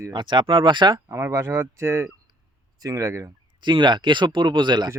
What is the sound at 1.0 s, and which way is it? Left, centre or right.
Speech, right.